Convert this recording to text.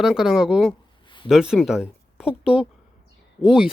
까랑까랑하고 넓습니다. 폭도 5